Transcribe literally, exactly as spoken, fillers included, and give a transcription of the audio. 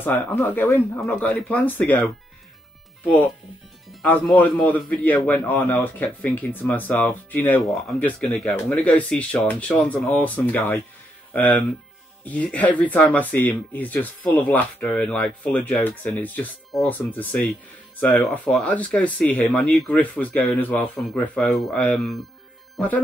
Like, I'm not going, I've not got any plans to go. But as more and more the video went on, I was kept thinking to myself, do you know what? I'm just gonna go. I'm gonna go see Sean. Sean's an awesome guy. Um, he, every time I see him, he's just full of laughter and like full of jokes, and it's just awesome to see. So I thought, I'll just go see him. I knew Griff was going as well from Griffo. Um, I don't